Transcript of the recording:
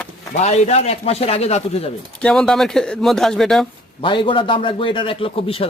ভাই, এটার 1 মাসের আগে দাঁত উঠে যাবে। কেমন দামের মধ্যে আসবে এটা? ভাই, এগোটার দাম রাখবো এটার 1,20,000।